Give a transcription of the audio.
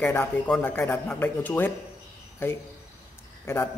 Cài đặt thì con là cài đặt mặc định cho chú hết. Đấy, cài đặt.